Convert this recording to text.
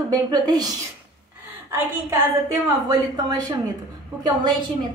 Bem protegido. Aqui em casa tem um avô, ele toma Chamyto, porque é um leite.